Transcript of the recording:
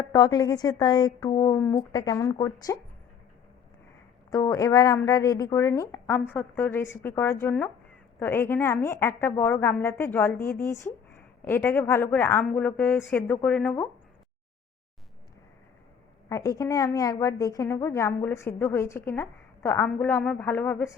টক লেগেছে, তাই একটু মুখটা কেমন করছে। তো এবার আমরা রেডি করে নিই আমসত্ত্বর রেসিপি করার জন্য। তো এখানে আমি একটা বড় গামলাতে জল দিয়ে দিয়েছি। এটাকে ভালো করে আমগুলোকে সেদ্ধ করে নেব। আর এখানে আমি একবার দেখে নেব যে আমগুলো সিদ্ধ হয়েছে কিনা। তো আমগুলো আমার ভালোভাবে